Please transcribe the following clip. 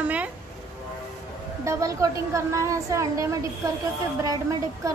हमें double coating करना है, ऐसे अंडे में डिप करके फिर ब्रेड में डिप।